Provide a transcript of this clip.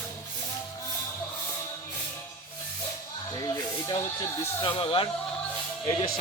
এই যে এটা হচ্ছে বিশ্রামাগার। এই যে।